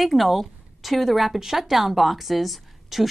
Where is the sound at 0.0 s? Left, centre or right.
Centre.